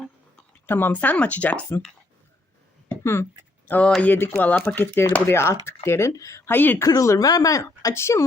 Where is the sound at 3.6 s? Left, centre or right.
Centre.